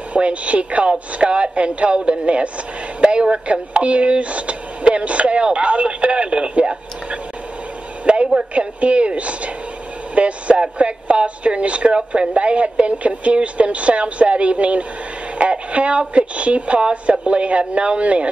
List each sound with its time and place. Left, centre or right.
0.1 s speech: right
8.0 s a sound: right
8.4 s speech: right